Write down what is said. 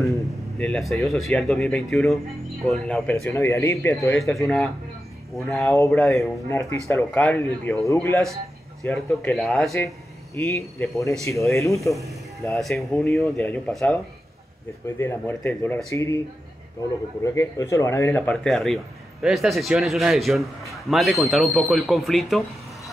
El estallido social 2021 con la Operación Navidad Limpia. Entonces esta es una obra de un artista local, el viejo Douglas, ¿cierto? Que la hace y le pone Siloé de luto. La hace en junio del año pasado, después de la muerte del Dollar City, todo lo que ocurrió aquí. Esto lo van a ver en la parte de arriba. Entonces esta sesión es una sesión más de contar un poco el conflicto.